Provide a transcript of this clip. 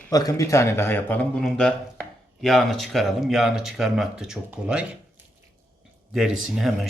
Bakın bir tane daha yapalım. Bunun da yağını çıkaralım. Yağını çıkarmak da çok kolay. Derisini hemen.